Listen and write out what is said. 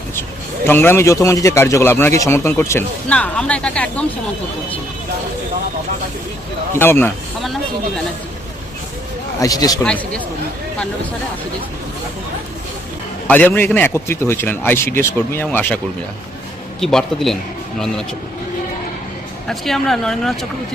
সংগ্রামী যৌথ মঞ্চের যে কার্যকলাপ, আপনারা কি সমর্থন করছেন? না, আমরা এটাকে একদম সমর্থন করছি না। কি নাম আপনার? আমার নাম শিউলি ব্যানার্জি। আইসিডিএস কর্মী। আইসিডিএস কর্মী, পাণ্ডবেশ্বরে আইসিডিএস কর্মী। আজ আপনি এখানে একত্রিত হয়েছিলেন আইসিডিএস কর্মী এবং আশা কর্মীরা, কি বার্তা দিলেন নরেন্দ্রনাথ চক্রবর্তী? আজকে আমরা নরেন্দ্রনাথ চক্রবর্তী।